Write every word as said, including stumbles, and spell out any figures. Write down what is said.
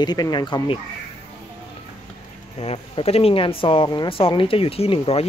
ที่เป็นงาน comic นะครับแล้วก็จะมีงานซองนะซองนี้จะอยู่ที่